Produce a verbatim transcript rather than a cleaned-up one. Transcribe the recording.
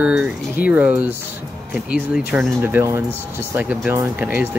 Heroes can easily turn into villains, just like a villain can easily